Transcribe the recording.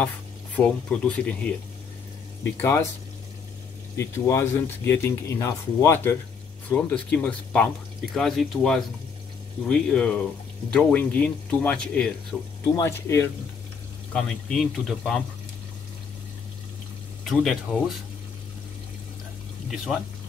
Foam produced in here because it wasn't getting enough water from the skimmer's pump, because it was drawing in too much air. So too much air coming into the pump through that hose, this one.